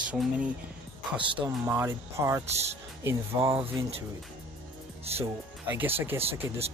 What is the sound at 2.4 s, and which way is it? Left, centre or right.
Speech, right.